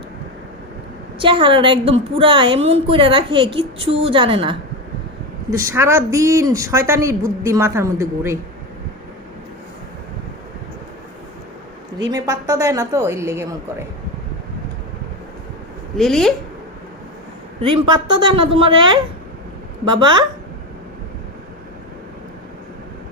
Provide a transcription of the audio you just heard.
চেহারাটা একদম পুরা এমন কইরা রাখে, কিচ্ছু জানে না, কিন্তু সারাদিন শয়তানির বুদ্ধি মাথার মধ্যে ঘুরে। রিমে পাত্তা দেয় না তো, এর লেগে এমন করে। লিলি, রিম পাত্তা দেয় না তোমারে বাবা?